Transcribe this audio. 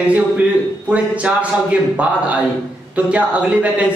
पूरे 4 साल के बाद आई, तो क्या अगली वैकेंसी।